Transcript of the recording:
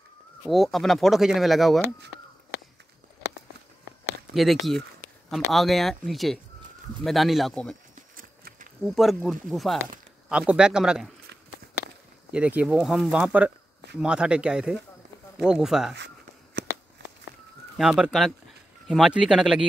वो अपना फ़ोटो खींचने में लगा हुआ है। ये देखिए हम आ गए हैं नीचे मैदानी इलाकों में। ऊपर गुफा है, आपको बैक कैमरा है। ये देखिए वो हम वहाँ पर माथा टेक के आए थे, वो गुफा है। यहाँ पर कनक, हिमाचली कनक लगी।